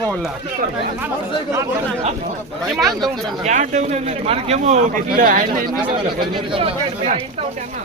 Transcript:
మనకేమో.